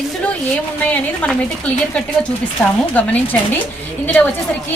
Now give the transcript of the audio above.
ఇందులో ఏమున్నాయి అనేది మనమైతే క్లియర్ కట్ గా చూపిస్తాము, గమనించండి. ఇందులో వచ్చేసరికి.